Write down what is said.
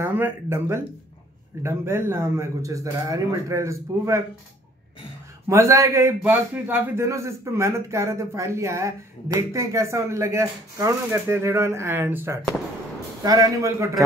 नाम है dumbbell, dumbbell नाम है कुछ इस तरह। Animal trailer spoof है, मजा आएगा। ये बाकी काफी दिनों से इस पे मेहनत कर रहे थे, फाइनली आया। देखते हैं कैसा होने लगा। काउंट करते हैं, 3, 1 एंड स्टार्ट। यार एनिमल को।